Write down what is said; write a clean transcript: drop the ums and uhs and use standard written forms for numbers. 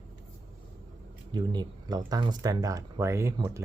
Unit เราตั้ง Standard ไว้หมด